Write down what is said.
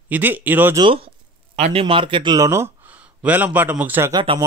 ఇది ఈరోజు అన్ని మార్కెట్లలోనూ వేలంపాట ముగిశాక టమోటా.